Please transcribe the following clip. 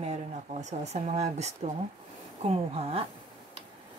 Meron ako. So, sa mga gustong kumuha.